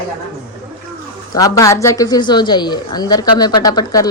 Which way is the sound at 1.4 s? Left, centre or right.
Centre.